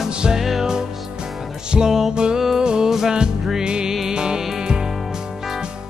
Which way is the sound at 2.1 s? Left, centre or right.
Right.